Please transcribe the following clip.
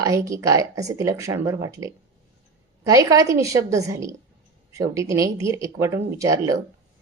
आहे की काय असे तिला क्षणभर वाटले. काही काळ ती निशब्द झाली. शेवटी तिने धीर एकवटून विचारलं.